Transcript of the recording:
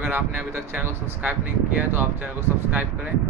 अगर आपने अभी तक चैनल को सब्सक्राइब नहीं किया है तो आप चैनल को सब्सक्राइब करें।